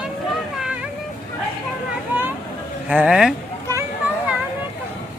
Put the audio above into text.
হ্যাঁ।